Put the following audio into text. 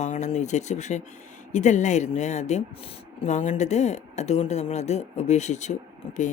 വാങ്ങണമെന്ന് വിചാരിച്ചു. പക്ഷേ ഇതല്ലായിരുന്നു ആദ്യം വാങ്ങേണ്ടത്. അതുകൊണ്ട് നമ്മളത് ഉപേക്ഷിച്ചു.